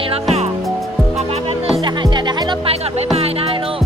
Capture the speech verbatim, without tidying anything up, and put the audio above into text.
แล้วค่ะ ป๊าป๊าแป๊บนึงเดี๋ยวให้เดี๋ยวเดี๋ยวให้รถไปก่อนบ๊ายบายได้ลูก